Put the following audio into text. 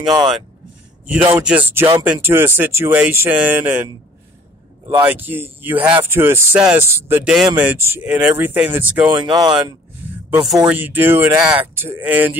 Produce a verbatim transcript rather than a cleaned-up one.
On. You don't just jump into a situation and like you, you have to assess the damage and everything that's going on before you do an act. And